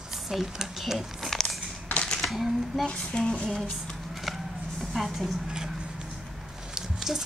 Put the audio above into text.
Safe for kids. And next thing is the pattern. Just